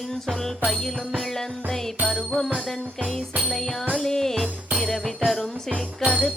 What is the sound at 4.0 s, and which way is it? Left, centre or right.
Music, centre.